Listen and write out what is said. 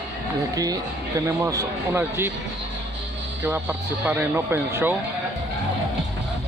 Y aquí tenemos una Jeep que va a participar en Open Show.